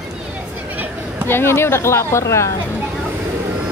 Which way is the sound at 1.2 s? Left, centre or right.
Left.